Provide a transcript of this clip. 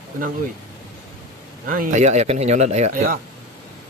Tenang euy. Naik. Aya, aya kan nyonad aya. Aya.